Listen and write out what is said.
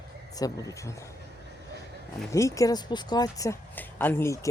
Це будуть вони. Англійки розпускатися. Англійки.